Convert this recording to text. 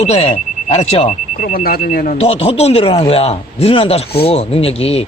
또 해. 알았죠? 그러면 나중에는 더 또 늘어나는 거야. 늘어난다, 자꾸, 능력이.